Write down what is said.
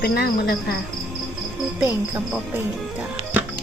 เป็นนางหมดแล้วค่ะ มีเป่งกับบ่เป่งจ้ะ